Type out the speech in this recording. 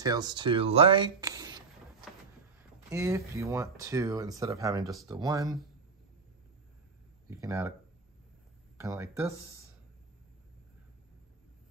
Details to like, if you want to, instead of having just the one, you can add a kind of like this.